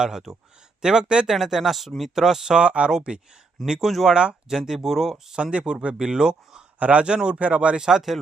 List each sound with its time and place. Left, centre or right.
0.0 s speech: centre
1.3 s speech: centre
2.6 s speech: right
3.8 s speech: centre
4.1 s speech: right
4.4 s speech: centre
5.3 s speech: right
6.7 s a man's voice: right
7.0 s speech: right
7.3 s speech: right
7.8 s speech: centre